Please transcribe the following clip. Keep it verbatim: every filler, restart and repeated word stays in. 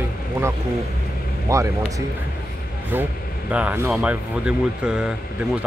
Una cu mari emoții, nu? Da, nu am mai avut de mult, de mult.